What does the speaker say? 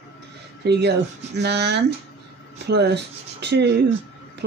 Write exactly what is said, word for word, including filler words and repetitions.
So you go nine plus two.